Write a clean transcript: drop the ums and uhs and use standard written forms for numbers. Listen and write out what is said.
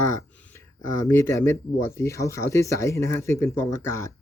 มีแต่เม็ดบัวสีขาวๆใสๆนะฮะซึ่งเป็นฟองอากาศ